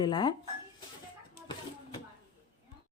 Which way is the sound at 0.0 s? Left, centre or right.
Centre.